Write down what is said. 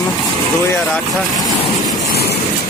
2008।